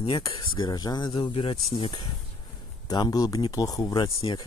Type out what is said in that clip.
Снег, с гаража надо убирать снег. Там было бы неплохо убрать снег.